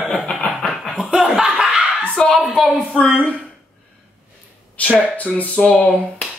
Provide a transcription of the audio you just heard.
So I've gone through, checked and saw.